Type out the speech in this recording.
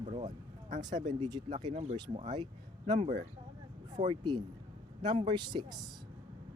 Abroad. Ang 7-digit lucky numbers mo ay number 14, number 6,